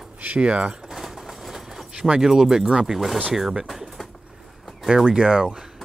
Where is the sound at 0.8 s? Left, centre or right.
Centre.